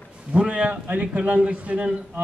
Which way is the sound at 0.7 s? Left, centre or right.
Right.